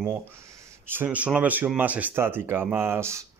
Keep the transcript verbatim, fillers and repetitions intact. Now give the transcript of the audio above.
Son, son la versión más estática, más.